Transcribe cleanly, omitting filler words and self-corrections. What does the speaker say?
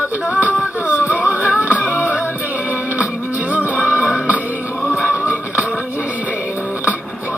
No, no, no, no. Just one day.